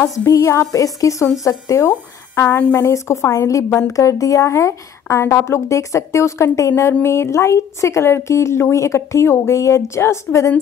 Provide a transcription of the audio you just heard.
भी आप इसकी सुन सकते हो। एंड मैंने इसको फाइनली बंद कर दिया है। एंड आप लोग देख सकते हो उस कंटेनर में लाइट से कलर की लुई इकट्ठी हो गई है just with in.